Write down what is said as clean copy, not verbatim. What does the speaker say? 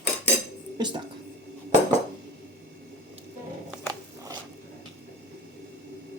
Ось так.